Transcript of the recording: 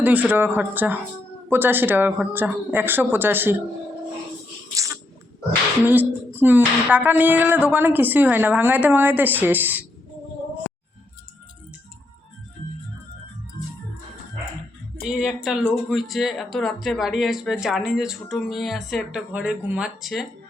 200 টাকা খরচা, 85 টাকা খরচা, 185। টাকা নিয়ে গেলে দোকানে কিছুই হয় না, ভাঙাইতে ভাঙাইতে শেষ। এই একটা লোক হইছে, এত রাত্রে বাড়ি আসবে, জানে যে ছোট মেয়ে আছে একটা ঘরে ঘুমাচ্ছে।